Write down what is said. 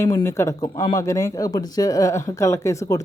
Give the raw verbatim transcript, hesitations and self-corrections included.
മുന്നിൽ കിടക്കും. ആ മകനെ പിടിച്ച് കള്ളക്കേസ് കൊടുത്ത്.